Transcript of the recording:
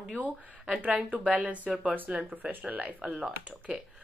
You and trying to balance your personal and professional life a lot, okay.